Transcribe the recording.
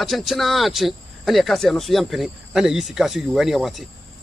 Akyenkyen akye ɛna ɛka sɛ ɛno so yɛ mpene, ɛna yi sika so yoo, ɛne ɛwate.